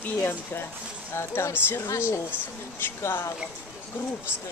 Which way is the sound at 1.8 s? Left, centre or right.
Left.